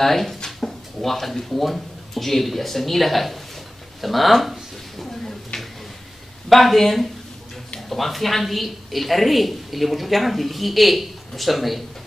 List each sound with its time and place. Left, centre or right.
0.0 s speech: centre
5.5 s a sound: centre
6.5 s speech: centre